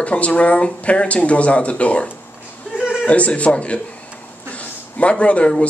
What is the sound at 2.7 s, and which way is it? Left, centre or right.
Chuckle, centre.